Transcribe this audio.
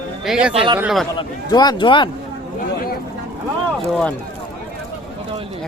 ঠিক আছে, ধন্যবাদ। জোয়ান জোয়ান জোয়ান।